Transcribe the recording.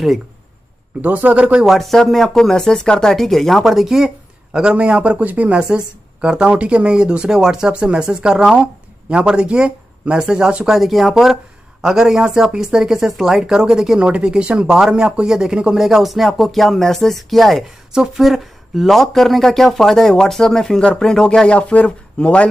Trick. दोस्तों अगर कोई व्हाट्सएप में आपको मैसेज करता है, ठीक है, यहाँ पर देखिए अगर मैं यहाँ पर कुछ भी मैसेज करता हूँ, ठीक है, मैं ये दूसरे व्हाट्सएप से मैसेज कर रहा हूँ, यहाँ पर देखिए मैसेज आ चुका है। देखिए यहाँ पर अगर यहाँ से आप इस तरीके से स्लाइड करोगे, देखिए नोटिफिकेशन बार में आपको ये देखने को मिलेगा उसने आपको क्या मैसेज किया है। सो फिर लॉक करने का क्या फायदा है, व्हाट्सएप में फिंगरप्रिंट हो गया या फिर मोबाइल।